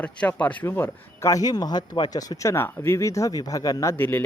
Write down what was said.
च्या पार्श्वभूमीवर काही महत्त्वाच्या सूचना विविध विभागांना दिलेल्या.